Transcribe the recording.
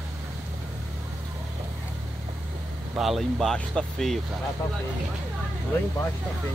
Lá embaixo tá feio, cara. Lá tá feio. Lá embaixo tá feio.